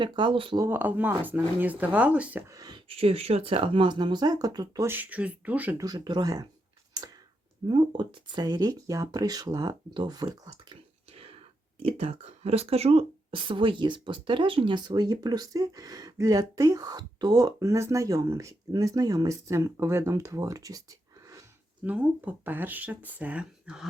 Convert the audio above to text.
Лякало слово алмазне. Мені здавалося, що якщо це алмазна мозаїка, то щось дуже-дуже дороге. Ну, от цей рік я прийшла до викладки. І так, розкажу свої спостереження, свої плюси для тих, хто не знайомий з цим видом творчості. Ну, по-перше, це